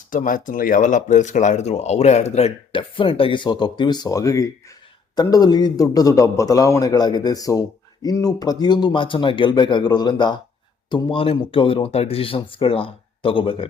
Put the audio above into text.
ಮ್ಯಾಚ್ನಲ್ಲಿ ಯಾವೆಲ್ಲ ಪ್ಲೇಯರ್ಸ್ಗಳು ಆಡಿದ್ರು ಅವರೇ ಆಡಿದ್ರೆ ಡೆಫಿನೆಟ್ ಆಗಿ ಸೋತೋಗ್ತೀವಿ. ಸೊ ಹಾಗಾಗಿ ತಂಡದಲ್ಲಿ ದೊಡ್ಡ ದೊಡ್ಡ ಬದಲಾವಣೆಗಳಾಗಿದೆ. ಸೊ ಇನ್ನು ಪ್ರತಿಯೊಂದು ಮ್ಯಾಚನ್ನು ಗೆಲ್ಲಬೇಕಾಗಿರೋದ್ರಿಂದ ತುಂಬಾ ಮುಖ್ಯವಾಗಿರುವಂಥ ಡಿಸಿಷನ್ಸ್ಗಳನ್ನ ತಗೋಬೇಕಾಗಿದೆ.